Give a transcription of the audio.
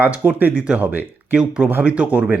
কাজ করতে দিতে হবে, কেউ প্রভাবিত করবে।